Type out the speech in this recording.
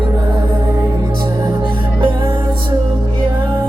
เธอแม้ทุกอย่าง